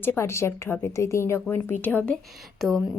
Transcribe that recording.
পাটিসাপটা হবে। তো এই তিন রকমের পিঠে হবে। তো।